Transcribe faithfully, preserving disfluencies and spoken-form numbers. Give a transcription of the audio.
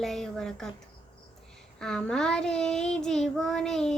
বারাকাতু। আমার এই জীবনে।